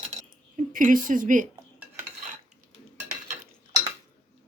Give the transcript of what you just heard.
Pürüzsüz bir.